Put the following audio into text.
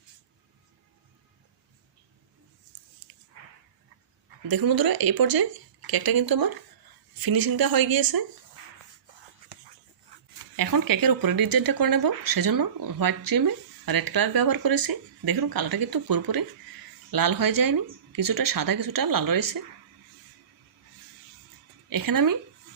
দেখুন বন্ধুরা, এই পর্যায়ে কেকটা কিন্তু আমার ফিনিশিংটা হয়ে গিয়েছে। এখন কেকের উপরে ডিজাইনটা করে নেব, সেজন্য হোয়াইট ক্রিমে রেড কালার ব্যবহার করেছি। দেখুন কালারটা কিন্তু পুরোপুরি লাল হয়ে যায়নি, কিছুটা সাদা কিছুটা লাল রয়েছে। এখানে আমি